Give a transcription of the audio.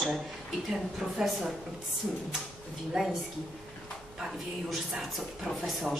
I ten profesor Wileński, pan wie już za co profesorze.